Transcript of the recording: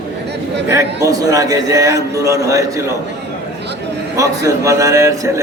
এক বছর আগে যে আন্দোলন হয়েছিল কক্সবাজারের ছেলে।